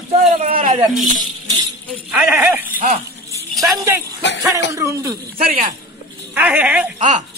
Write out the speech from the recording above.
மகாராஜர். தங்கை பிரச்சனை ஒன்று உண்டு. சரிங்க. ஆக.